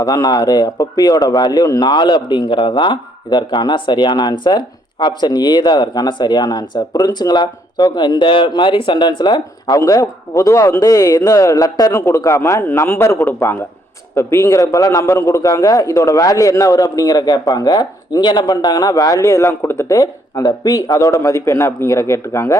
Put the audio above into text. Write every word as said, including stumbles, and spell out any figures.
பதினாறு. அப்போ பியோட வேல்யூ நாலு அப்படிங்கிறது தான் இதற்கான சரியான answer. Option A தான் அதற்கான சரியான ஆன்சர். புரிஞ்சுங்களா? ஸோ இந்த மாதிரி சென்டென்ஸில் அவங்க பொதுவாக வந்து எந்த லெட்டர்னு கொடுக்காம நம்பர் கொடுப்பாங்க. இப்போ பிங்கிறப்பெல்லாம் நம்பரும் கொடுக்காங்க, இதோட வேல்யூ என்ன வரும் அப்படிங்கிற கேட்பாங்க. இங்கே என்ன பண்ணிட்டாங்கன்னா வேல்யூ இதெல்லாம் கொடுத்துட்டு அந்த பி அதோட மதிப்பு என்ன அப்படிங்கிற கேட்டிருக்காங்க.